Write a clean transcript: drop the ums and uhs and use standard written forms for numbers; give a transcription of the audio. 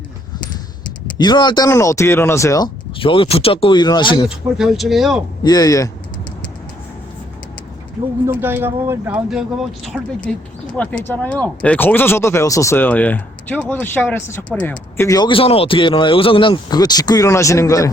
일어날 때는 어떻게 일어나세요? 여기 붙잡고 일어나시는. 아, 이거 족발 배울 적에요. 예, 예. 요 운동장에 가면 라운드에 가면 철도 뚜벅 돼 있잖아요. 예, 거기서 저도 배웠었어요. 예. 제가 거기서 시작을 했어, 족발이에요. 여기서는 어떻게 일어나요? 여기서 그냥 그거 짚고 일어나시는 거예요?